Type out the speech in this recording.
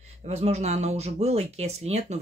Возможно, оно уже было, если нет, но